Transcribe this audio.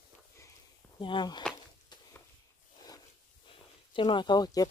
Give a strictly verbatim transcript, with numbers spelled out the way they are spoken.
ย่าง จังหน่อยเขาเก็บ